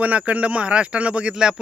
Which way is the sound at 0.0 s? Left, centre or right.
Right.